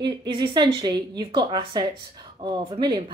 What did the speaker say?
Is essentially you've got assets of £1 million.